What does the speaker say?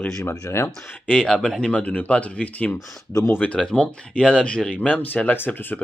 Régime algérien et à Benhalima de ne pas être victime de mauvais traitements et à l'Algérie même si elle accepte ce.